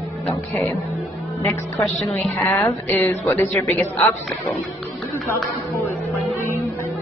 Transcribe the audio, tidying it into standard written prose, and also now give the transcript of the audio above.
Okay. Next question we have is, what is your biggest obstacle? Biggest obstacle is funding.